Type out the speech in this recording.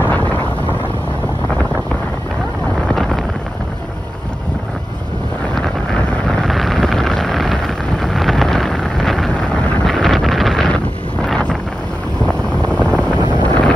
(no speech)